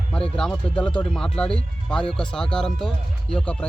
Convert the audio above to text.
మరి గ్రామ పెద్దలతోటి మాట్లాడి వారి యొక్క సహకారంతో ఈ యొక్క.